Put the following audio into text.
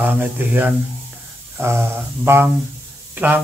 Ang ti hian bang tlang.